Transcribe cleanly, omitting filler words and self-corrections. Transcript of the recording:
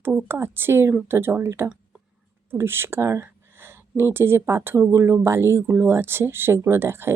পুরো কাচের মতো জলটা, পরিষ্কার। নিচে যে পাথরগুলো বালিগুলো আছে সেগুলো দেখা।